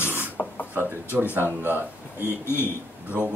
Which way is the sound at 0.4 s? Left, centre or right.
Left.